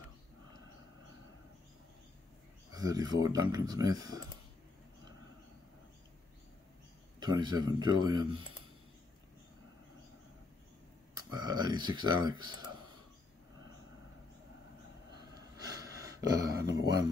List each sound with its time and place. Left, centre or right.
2.7 s speech: centre
7.2 s speech: centre
11.3 s speech: centre
15.3 s a sound: centre